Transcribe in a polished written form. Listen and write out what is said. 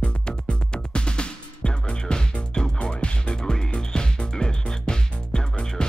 Temperature, 2 degrees. Mist. Temperature.